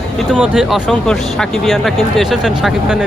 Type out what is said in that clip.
ইতিমধ্যে অসংখ্য সাকিবিয়ানরা কিন্তু এসেছেন শাকিব খানের।